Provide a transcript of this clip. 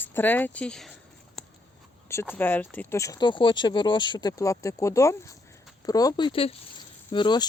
Третій, четвертий. Тож, хто хоче вирощувати платикодон, пробуйте вирощувати.